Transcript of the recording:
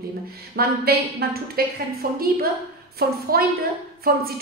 Man tut wegrennen von Liebe, von Freunden, von Situationen.